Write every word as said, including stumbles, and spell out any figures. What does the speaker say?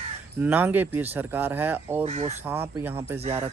नांगे पीर सरकार है और वो सांप यहाँ पे ज़ियारत।